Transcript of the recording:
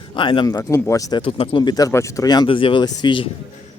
А, йдемо на клумбу, бачите, я тут на клумбі теж бачу, троянди з'явились свіжі.